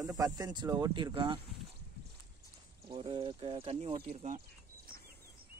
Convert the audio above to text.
வந்து 10 இன்ச்சில் ஓட்டியிருக்கோம். ஒரு கண்ணி ஓட்டியிருக்கோம்.